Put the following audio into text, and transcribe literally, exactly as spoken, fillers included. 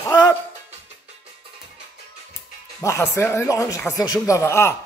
מה חסר? אני לא חושב שחסר שום דבר. אה!